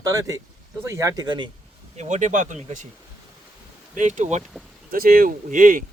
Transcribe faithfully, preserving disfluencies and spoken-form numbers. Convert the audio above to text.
तर ते तसं ह्या ठिकाणी हे वटे पहा तुम्ही कशी बेस्ट what जसे हे.